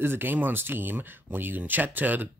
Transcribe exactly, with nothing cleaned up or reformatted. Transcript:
Is a game on Steam when you can chat to the